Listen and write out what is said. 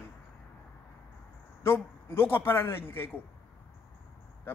Ndokwapararira nyika ikoko.